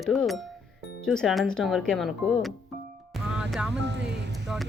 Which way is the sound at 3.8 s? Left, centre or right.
Right.